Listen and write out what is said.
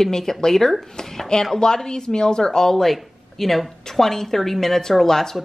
Make it later. And a lot of these meals are all like, 20, 30 minutes or less with